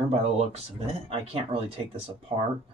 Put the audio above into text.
By the looks of it. I can't really take this apart.